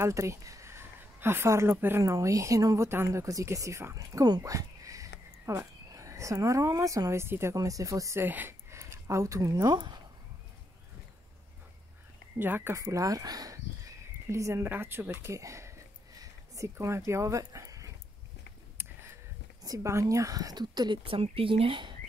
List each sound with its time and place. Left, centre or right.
0.0 s speech: right
2.0 s speech: right
4.4 s a sound: right
5.9 s a woman's voice: right
7.5 s speech: right
8.2 s speech: right
12.4 s speech: right
12.7 s speech: right
16.2 s dog: right
18.8 s a sound: right
19.6 s speech: right
21.5 s speech: right